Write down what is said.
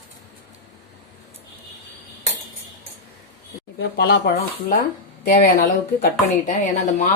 இப்போ பலாப்பழம் ஃபுல்லாக தேவையான அளவுக்கு கட் பண்ணிக்கிட்டேன். ஏன்னா அந்த